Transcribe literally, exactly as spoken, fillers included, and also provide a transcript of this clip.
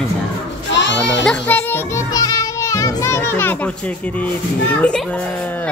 دختری گوته. رستک بخو چکری پیروز به.